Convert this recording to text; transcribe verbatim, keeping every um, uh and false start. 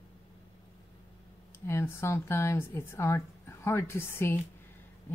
And sometimes it's hard, hard to see.